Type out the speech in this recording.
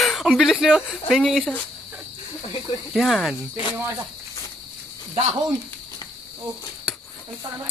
Ang bilis niyo. Pengi isa. Yan. Tingnan mo isa. Dahon! Oh. Ang tanga.